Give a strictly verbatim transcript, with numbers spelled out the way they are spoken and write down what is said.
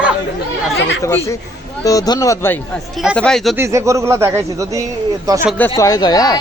আচ্ছা, বুঝতে পারছি। তো ধন্যবাদ ভাই। আচ্ছা ভাই, যদি যে গরুগুলো দেখাইছি যদি দর্শকদের চয়েস হয়, হ্যাঁ।